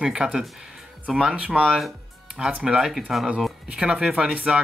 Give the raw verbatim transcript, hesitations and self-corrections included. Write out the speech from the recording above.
Gecuttet. So manchmal hat es mir leid getan. Also ich kann auf jeden Fall nicht sagen,